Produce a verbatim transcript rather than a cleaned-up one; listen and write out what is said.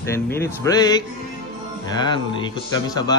ten minutes break. Yan, ikot kami sa bahay.